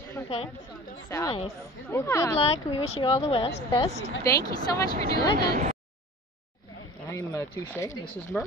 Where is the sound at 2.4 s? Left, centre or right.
Left.